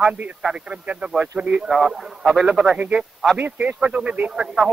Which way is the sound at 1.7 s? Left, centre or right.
Centre.